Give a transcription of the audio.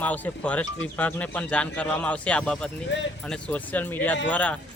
આવશે. ફોરેસ્ટ વિભાગને પણ જાણ કરવામાં આવશે આ બાબતની અને સોશિયલ મીડિયા દ્વારા.